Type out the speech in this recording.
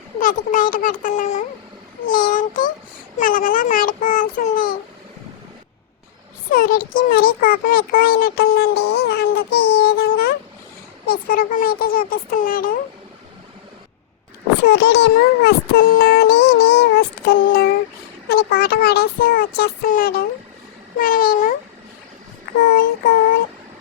బ్రతికి బయటపడుతున్నాము, లేదంటే మలమల మాడిపోవాల్సిందే. సూర్యుడికి మరీ కోపం ఎక్కువైనట్టుందండి, అందుకే ఈ విధంగా విశ్వరూపం అయితే చూపిస్తున్నాడు. సూర్యుడేమో వస్తున్నా నేనే వస్తున్నా అని పాట పాడేసి వచ్చేస్తున్నాడు. మనమేమో కూల్ కూల్.